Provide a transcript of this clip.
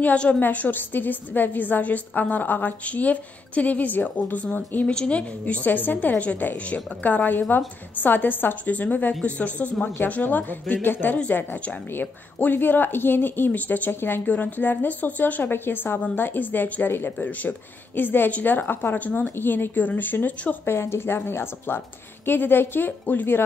Dünyaca məşhur stilist və vizajist Anar Ağakişiyev televiziya ulduzunun imicini 180 dərəcə dəyişib. Qarayeva sadə saç düzümü və qüsursuz makiyajı ilə diqqətləri üzərinə cəmləyib. Ulvira yeni imicdə çəkilən görüntülərini sosial şəbəkə hesabında izləyiciləri ilə bölüşüb. İzləyicilər aparıcının yeni görünüşünü çox bəyəndiklərini yazıblar. Qeyd edək ki, Ulvira